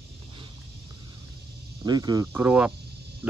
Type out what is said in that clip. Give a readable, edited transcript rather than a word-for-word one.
នេះគឺគ្រាប់។